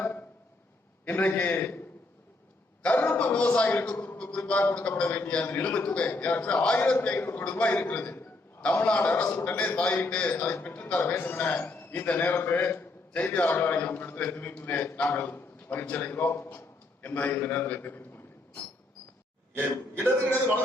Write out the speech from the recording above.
இன்றைக்கு கரும்பு விவசாயிகளுக்கு குறிப்பாக கொடுக்கப்பட வேண்டிய அந்த நிலுவைத் தொகை ஏறக்குறைய 1500 கோடி ரூபாய் இருக்கிறது. தமிழ்நாடு அரசு உடனே தலையிட்டு அதை பெற்றுத்தர வேண்டும் என இந்த நேரத்தில் செய்தியாளர்களாகிய உங்களிடத்தில் தெரிவிப்பதிலே நாங்கள் மகிழ்ச்சி அடைகிறோம் என்பதை இந்த நேரத்தில் தெரிவித்துக் கொள்கிறேன். இடது.